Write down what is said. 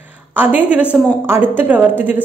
അതേ ദിവസമോ അടുത്ത പ്രവൃത്തി ദിവസമോ.